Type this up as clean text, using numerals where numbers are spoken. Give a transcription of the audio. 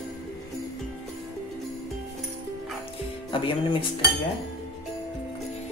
अभी हमने मिक्स कर लिया है।